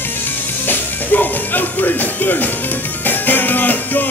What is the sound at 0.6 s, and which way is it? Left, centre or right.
Music, left.